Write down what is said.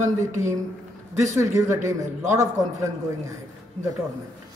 The team, this will give the team a lot of confidence going ahead in the tournament.